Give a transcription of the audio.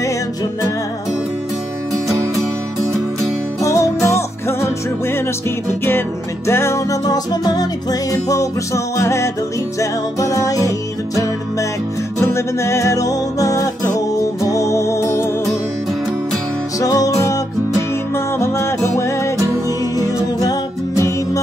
Banjo now. Oh, North Country winters keep getting me down. I lost my money playing poker, so I had to leave town. But I ain't a turning back to living that old life no more. So rock me, mama, like a wagon wheel. Rock me, mama.